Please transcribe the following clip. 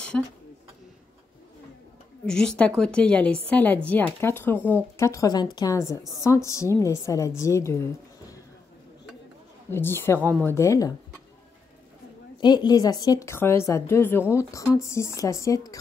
Juste à côté, il y a les saladiers à 4,95 €, les saladiers de différents modèles. Et les assiettes creuses à 2,36 € l'assiette.